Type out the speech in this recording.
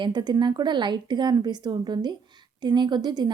ఎంత తిన్నా కూడా లైట్గా అనిపిస్తూ ఉంటుంది. తినే కొద్దీ.